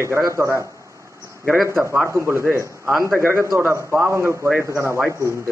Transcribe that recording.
கிரகத்தை பார்க்கும் பொழுது அந்த கிரகத்தோட பாவங்கள் குறையறதுக்கான வாய்ப்பு உண்டு.